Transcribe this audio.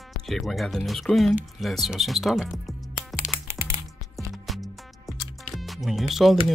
Here we got the new screen. Let's just install it. When you install the new